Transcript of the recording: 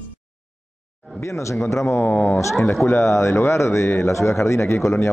Bien, nos encontramos en la Escuela del Hogar de la Ciudad Jardín, aquí en Colonia.